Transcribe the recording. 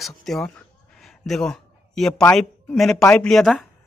सकते हो आप। देखो ये पाइप, मैंने पाइप लिया था।